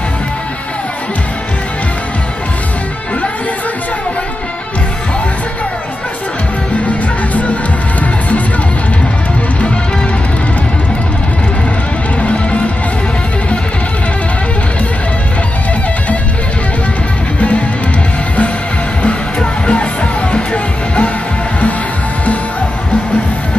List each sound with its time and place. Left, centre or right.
6.9 s music: left
12.2 s music: left
17.4 s music: left
19.6 s music: left